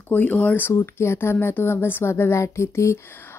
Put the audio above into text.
कोई और शूट किया था, मैं तो बस वहाँ पे बैठी थी।